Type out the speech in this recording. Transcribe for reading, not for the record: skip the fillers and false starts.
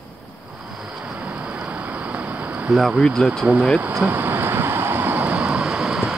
La rue de la Tournette.